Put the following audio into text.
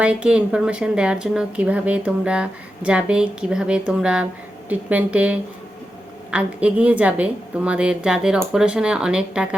সবাইকে ইনফরমেশান দেওয়ার জন্য কিভাবে তোমরা যাবে, কিভাবে তোমরা ট্রিটমেন্টে এগিয়ে যাবে। তোমাদের যাদের অপারেশনে অনেক টাকা।